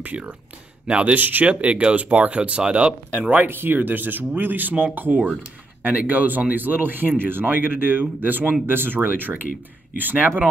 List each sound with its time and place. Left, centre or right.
0.0 s speech: right
1.1 s speech: right
3.2 s speech: right